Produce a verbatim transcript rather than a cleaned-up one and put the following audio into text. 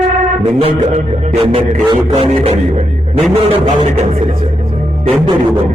നിങ്ങൾക്ക് എന്നെ കേൾക്കാനേ കഴിയൂ. നിങ്ങളുടെ ഭാവനയ്ക്കനുസരിച്ച് എന്റെ രൂപം.